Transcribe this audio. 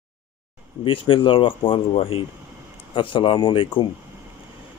بسم اللہ الرحمن الرحیم۔ السلام علیکم۔